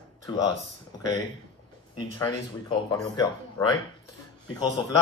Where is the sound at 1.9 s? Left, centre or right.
Centre.